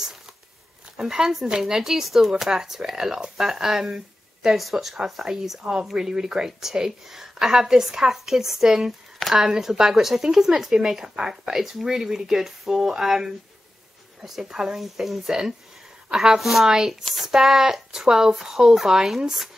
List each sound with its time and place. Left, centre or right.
0.9 s a woman's voice: centre